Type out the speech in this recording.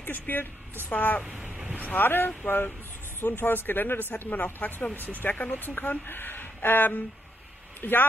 Gespielt. Das war schade, weil so ein tolles Gelände, das hätte man auch tagsüber ein bisschen stärker nutzen können. Ja,